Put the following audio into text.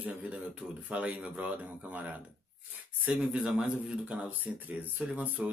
Minha vida, meu tudo. Fala aí, meu brother, meu camarada. Seja bem-vindos a mais um vídeo do canal do 113. Sou Elivan Souza.